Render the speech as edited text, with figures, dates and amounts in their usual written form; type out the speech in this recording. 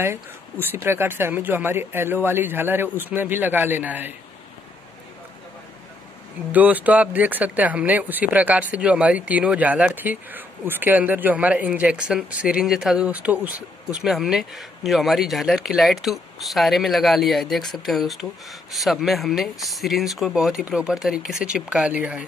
है उसी प्रकार से हमें जो हमारी येलो वाली झालर है उसमें भी लगा लेना है। दोस्तों आप देख सकते हैं हमने उसी प्रकार से जो हमारी तीनों झालर थी उसके अंदर जो हमारा इंजेक्शन सिरिंज था दोस्तों उसमें हमने जो हमारी झालर की लाइट थी सारे में लगा लिया है। देख सकते हैं दोस्तों सब में हमने सिरिंज को बहुत ही प्रॉपर तरीके से चिपका लिया है।